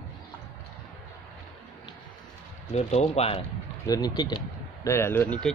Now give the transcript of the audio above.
Lươn tối hôm qua này, lươn linh kích này. Đây là lươn linh kích.